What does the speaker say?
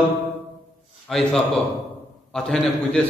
Ai tha po. Atëherë kujdes.